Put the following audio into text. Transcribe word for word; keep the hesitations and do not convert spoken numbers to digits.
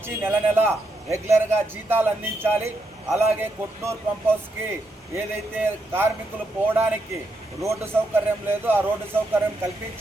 నెల నెల రెగ్యులర్గా జీతాలు అందించాలి. అలాగే కొట్నూరు పంప్ హౌస్కి ఏదైతే కార్మికులు పోవడానికి రోడ్డు సౌకర్యం లేదు, ఆ రోడ్డు సౌకర్యం కల్పించాలి.